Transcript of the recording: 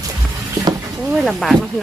โอ้ยลำบากเนาะพี่น้อง.